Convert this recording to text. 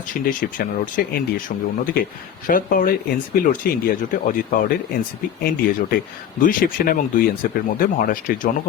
শিন্ডে শিবসেনা লড়ছে এনডিএর সঙ্গে। অন্যদিকে শরদ পাওয়ারের এনসিপি লড়ছে ইন্ডিয়া জোটে, অজিত পাওয়ারের এনসিপি এনডিএ জোটে। দুই শিবসেনা এবং দুই এনসিপির মধ্যে মহারাষ্ট্রের জনগণ।